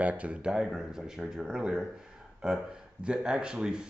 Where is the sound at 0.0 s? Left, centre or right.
Right.